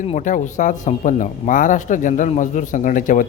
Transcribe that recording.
मोठ्या उत्साहात संपन्न. महाराष्ट्र जनरल मजदूर संघटनेच्या वतीने.